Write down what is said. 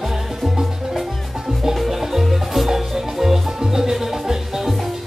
El calor de la lengua no tiene frenos.